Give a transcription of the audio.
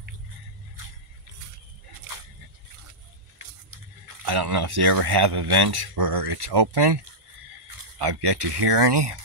I don't know if they ever have events where it's open. I've yet to hear any.